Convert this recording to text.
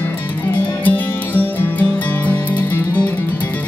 (no speech)